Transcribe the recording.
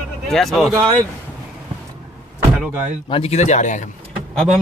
Yes boss. Guys, hello guys. हाँ जी, किधर जा रहे हैं आज हम? अब हम।